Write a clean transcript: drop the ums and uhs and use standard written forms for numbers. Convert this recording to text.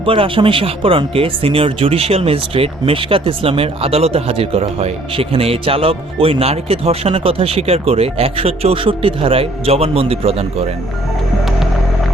রোববার আসামি শাহপরানকে senior judicial magistrate Meshkat ইসলামের আদালতে হাজির করা হয়। সেখানে এই চালক ওই নারীকে ধর্ষণের কথা স্বীকার করে 164 ধারায় জবানবন্দি প্রদান করেন।